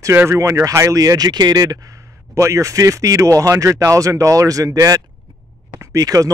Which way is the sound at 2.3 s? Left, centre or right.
Right.